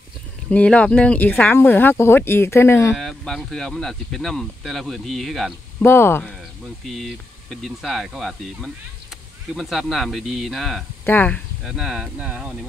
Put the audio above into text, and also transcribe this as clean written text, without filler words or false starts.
นี่รอบหนึ่ง อีก 3 มื้อเฮาก็หดอีกเทื่อหนึ่ง แต่บางเทื่อมันอาจสิเป็นนำแต่ละพื้นที่คือกัน บ่ เออ บางทีเป็นดินทรายเขาอาจสิมัน คือมันซับน้ำได้ดีนะ จ้า แต่นาเฮานี่ม